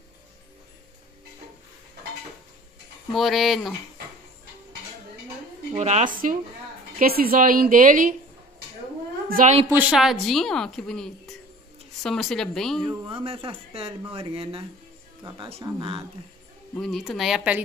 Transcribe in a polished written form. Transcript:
Moreno. Horácio. Que esse zoinho dele. Zoinho puxadinho, ó, que bonito. Sobrancelha bem... Eu amo essas peles morenas. Tô apaixonada. Bonito, né? E a pele